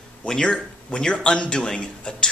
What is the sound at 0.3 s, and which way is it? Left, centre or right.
A man's voice, centre.